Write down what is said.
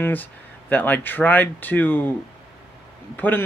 That like tried to put in